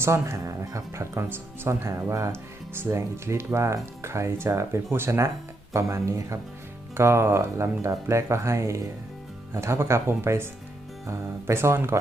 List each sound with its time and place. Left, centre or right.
0.0 s speech: right